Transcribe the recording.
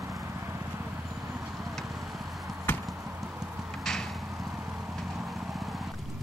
(no speech)